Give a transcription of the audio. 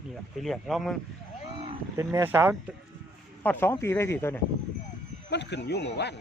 นี่ล่ะไปเลี้ยงลองมึง เป็นแม่สาว ฮอด2 ปีไปพี่ตัวนี้ มันขึ้นอยู่เมื่อวาน